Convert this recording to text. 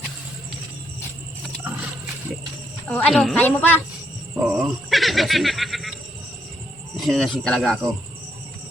O ano, kaya mo pa? Oo, lasing. Lasing, lasing talaga ako.